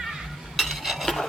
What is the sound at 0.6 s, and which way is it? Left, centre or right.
Stir, centre.